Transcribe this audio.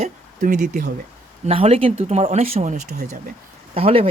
তুমি দিতে হবে, না হলে কিন্তু তোমার অনেক সময় নষ্ট হয়ে যাবে। তাহলে ভাই।